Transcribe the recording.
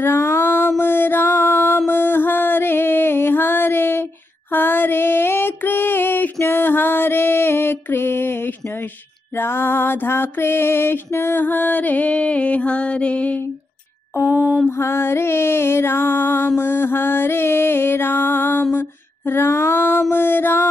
Ram Ram Hare Hare, Hare Krishna Hare Krishna Radha Krishna Hare Hare. Om Hare Ram Hare Ram Ram Ram.